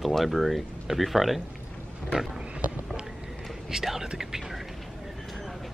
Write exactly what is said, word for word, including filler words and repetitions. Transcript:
The library every Friday. He's down at the computer.